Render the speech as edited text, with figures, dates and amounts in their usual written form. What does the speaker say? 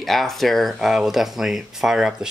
After, we'll definitely fire up the